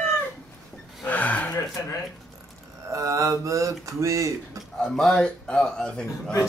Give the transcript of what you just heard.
Steven, you're at 10, right? I'm a creep. I might. I think.